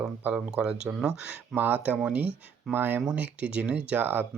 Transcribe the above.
পালন করার জন্য। মা তেমনই, মা এমন একটি জিনিস যা।